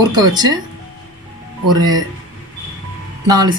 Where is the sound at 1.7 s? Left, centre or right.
Centre.